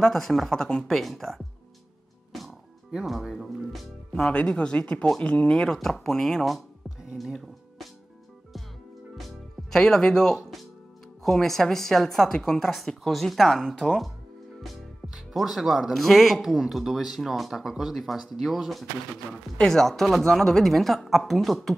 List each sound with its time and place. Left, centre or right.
0.0 s speech: centre
3.3 s music: centre
4.2 s speech: left
5.7 s a woman's voice: centre
9.1 s music: centre
11.2 s a woman's voice: centre
14.6 s speech: centre